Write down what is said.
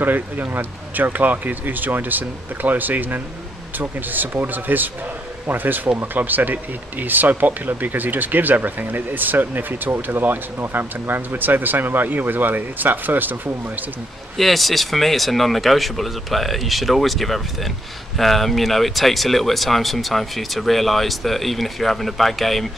Got a young lad, Joe Clarke, who's joined us in the close season, and talking to supporters of one of his former clubs said he's so popular because he just gives everything, and it's certain if you talk to the likes of Northampton fans would say the same about you as well. It's that first and foremost, isn't it? Yeah, it's for me, it's a non-negotiable as a player. You should always give everything. You know, it takes a little bit of time sometimes for you to realise that even if you're having a bad game,